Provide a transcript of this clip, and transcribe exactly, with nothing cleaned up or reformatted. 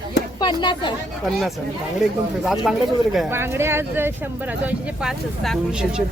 पन्नास. पन्नास आहे. बांगडे एकदम फ्रेश. आज बांगड्याच वगैरे काय? बांगडे आज शंभर, दोनशे पाच. दोनशेचे.